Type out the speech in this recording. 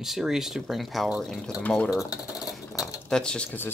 Series to bring power into the motor. That's just because this